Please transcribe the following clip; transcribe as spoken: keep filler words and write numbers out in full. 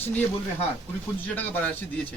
নিয়ে বলবে হ্যাঁ কুড়ি পঁচিশ হাজার টাকা বানারসি দিয়েছে।